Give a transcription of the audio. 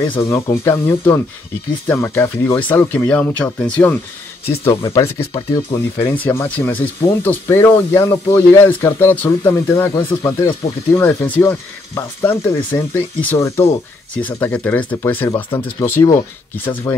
¿No? Con Cam Newton y Christian McCaffrey. Digo, es algo que me llama mucho la atención. Insisto, me parece que es partido con diferencia máxima de 6 puntos, pero ya no puedo llegar a descartar absolutamente nada con estas Panteras porque tiene una defensiva bastante decente y sobre todo, si es ataque terrestre puede ser bastante explosivo. Quizás puede